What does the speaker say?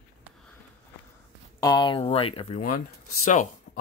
All right, everyone. So,